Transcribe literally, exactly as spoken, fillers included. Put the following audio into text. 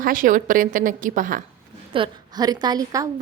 हा शेवटपर्यंत नक्की पहा. तर हरितालिका.